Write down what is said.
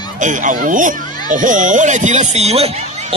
เออเอาโอ้โห ได้ทีละสี่เว้ย